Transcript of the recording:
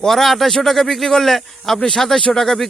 ওরা 2800 টাকা বিক্রি করলে আপনি 2700 টাকা বিক্রি।